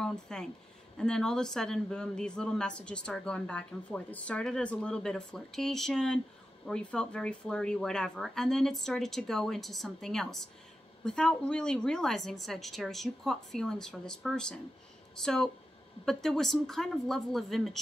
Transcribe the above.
Own thing. And then all of a sudden, boom, these little messages start going back and forth. It started as a little bit of flirtation, or you felt very flirty, whatever. And then it started to go into something else. Without really realizing, Sagittarius, you caught feelings for this person. So, but there was some kind of level of immaturity.